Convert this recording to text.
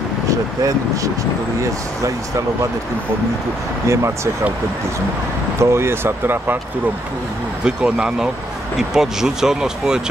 Że ten krzyż, który jest zainstalowany w tym pomniku, nie ma cech autentyzmu. To jest atrapa, którą wykonano i podrzucono społeczeństwu.